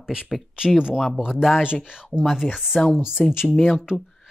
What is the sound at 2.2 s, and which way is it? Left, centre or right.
Speech, centre.